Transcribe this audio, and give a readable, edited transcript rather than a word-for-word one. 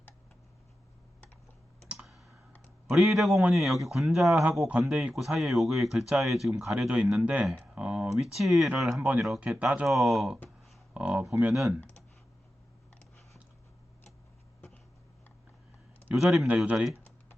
어린이대공원이 여기 군자하고 건대 입구 사이에 요게 글자에 지금 가려져 있는데 위치를 한번 이렇게 따져 보면은 요 자리입니다. 요 자리.